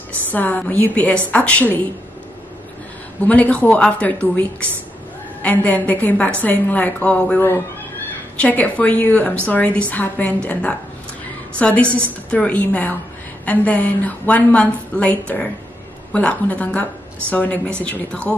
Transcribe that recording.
Sa UPS, actually, bumalik ako after 2 weeks. And then they came back saying like, "Oh, we will check it for you. I'm sorry this happened and that." So this is through email. And then one month later, wala akong natanggap. So nag-message ulit ako.